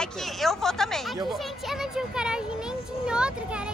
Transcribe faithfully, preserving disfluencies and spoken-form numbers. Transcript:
É que eu vou também. É que, gente, eu não tive coragem nem de ir em outro, que era.